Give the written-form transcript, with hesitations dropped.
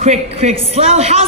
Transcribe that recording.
Quick, quick, slow. How's